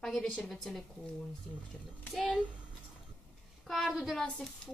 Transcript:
Pachet de șervețele cu un singur șervețel. Cardul de la Sephora.